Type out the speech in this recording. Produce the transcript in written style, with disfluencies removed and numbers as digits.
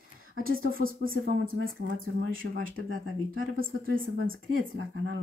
Acestea au fost spuse, vă mulțumesc că m-ați urmărit și eu vă aștept data viitoare. Vă sfătuiesc să vă înscrieți la canalul.